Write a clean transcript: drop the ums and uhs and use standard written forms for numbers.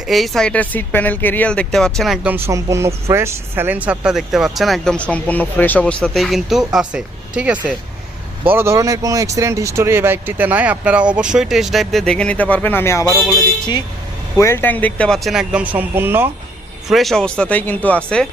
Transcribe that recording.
এই সাইডের seat panel কেরিয়াল দেখতে পাচ্ছেন একদম সম্পূর্ণ ফ্রেশ, স্যালেন্সারটা দেখতে পাচ্ছেন একদম সম্পূর্ণ ফ্রেশ অবস্থাতেই কিন্তু আছে, ঠিক আছে। বড় ধরনের কোনো অ্যাক্সিডেন্ট হিস্টোরি এই বাইকটিতে নাই, আপনারা অবশ্যই টেস্ট ড্রাইভ দিয়ে দেখে নিতে পারবেন। আমি আবারও বলে দিচ্ছি, ফুয়েল ট্যাঙ্ক দেখতে পাচ্ছেন একদম সম্পূর্ণ ফ্রেশ অবস্থাতেই কিন্তু আছে।